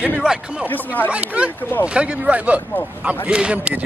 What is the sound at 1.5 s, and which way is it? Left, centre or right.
Speech, left.